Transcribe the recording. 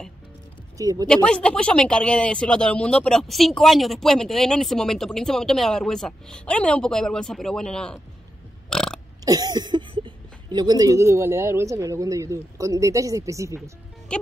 Sí, después yo me encargué de decirlo a todo el mundo, pero 5 años después, ¿me entendés? No en ese momento, porque en ese momento me da vergüenza. Ahora me da un poco de vergüenza, pero bueno, nada. Y lo cuenta YouTube igual, le da vergüenza, pero lo cuenta YouTube. Con detalles específicos. ¿Qué?